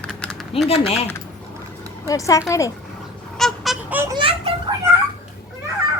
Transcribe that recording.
ಹಿಂಗನ್ನೇ. ಎರಡು ಸಾಕು ನಡಿ.